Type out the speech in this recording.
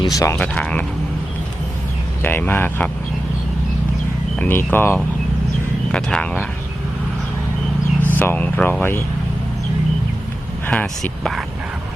อยู่สองกระถางนะครับ ใหญ่มากครับ อันนี้ก็ กระถางละ250 บาทนะครับ